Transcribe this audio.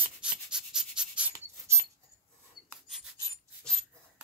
(no speech)